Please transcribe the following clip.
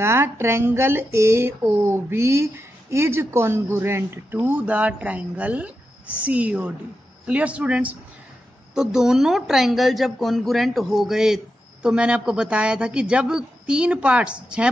The triangle AOB is congruent to the triangle COD. Clear students? तो दोनों triangle जब congruent हो गए तो मैंने आपको बताया था कि जब तीन पार्ट्स, छह।